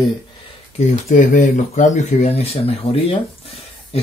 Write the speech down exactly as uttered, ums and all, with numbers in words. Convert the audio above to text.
Que ustedes vean los cambios, que vean esa mejoría.